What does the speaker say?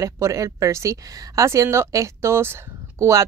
Por el Percy, haciendo estos cuatro.